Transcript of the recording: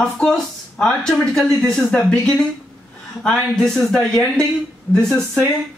Of course, automatically this is the beginning and this is the ending. This is same.